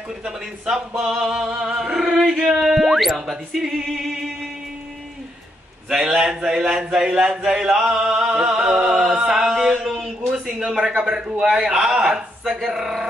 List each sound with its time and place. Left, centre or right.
0.2 s a man's voice: centre
2.3 s a sound: centre
3.2 s speech: centre
5.9 s a man's voice: centre
7.8 s music: centre
9.8 s a sound: centre
11.0 s a man's voice: centre